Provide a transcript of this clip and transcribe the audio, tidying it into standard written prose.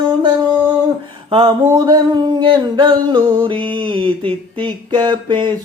Amudhan என்றல்லூரி தித்திக்க.